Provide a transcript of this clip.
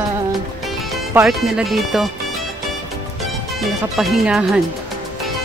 Park nila dito. Pinakapahingahan.